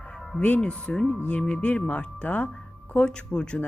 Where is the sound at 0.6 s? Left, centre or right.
Left.